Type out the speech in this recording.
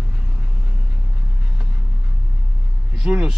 Júnior.